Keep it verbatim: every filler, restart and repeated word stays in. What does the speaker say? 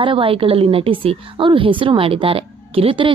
ಧಾರಾವಾಹಿಗಳಲ್ಲಿ ನಟಿಸಿ ಅವರು ಹೆಸರು ಮಾಡಿದ್ದಾರೆ. ಕಿರುತೆರೆ.